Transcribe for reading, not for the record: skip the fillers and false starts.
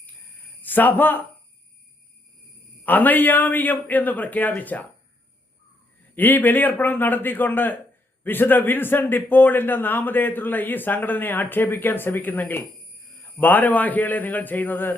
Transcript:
സഭ അനൈയാമികം എന്ന് പ്രഖ്യാപിച്ച ഈ ബലിയർപ്പണം നടത്തിക്കൊണ്ട് വിശുദ്ധ വിൻസെന്റ് ഡിപ്പോളിന്റെ നാമധേയത്തിലുള്ള ഈ സംഘടനയെ ആക്ഷേപിക്കാൻ ശ്രമിക്കുന്നെങ്കിൽ ഭാരവാഹികളെ നിങ്ങൾ ചെയ്യുന്നത്